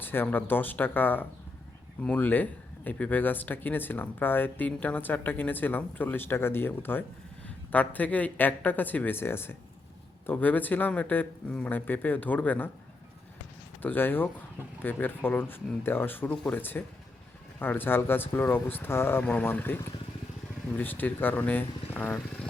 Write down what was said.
আমরা 10 টাকা মূল্যে এই পেঁপে গাছটা কিনেছিলাম, প্রায় 3টা না 4টা কিনেছিলাম 40 টাকা দিয়ে বোধহয়। তার থেকে একটা গাছই বেঁচে আছে। তো ভেবেছিলাম এটা মানে পেঁপে ধরবে না, তো যাই হোক পেঁপের ফলন দেওয়া শুরু করেছে। আর ঝাল গাছগুলোর অবস্থা মর্মান্তিক, বৃষ্টির কারণে আর।